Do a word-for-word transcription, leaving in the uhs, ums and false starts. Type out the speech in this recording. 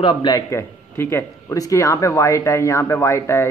पूरा ब्लैक है, ठीक है। और इसके यहाँ पे वाइट है, यहाँ पे वाइट है।